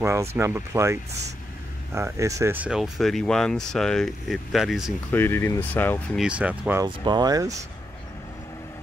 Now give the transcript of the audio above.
Wales number plates, SSL31, so that is included in the sale for New South Wales buyers.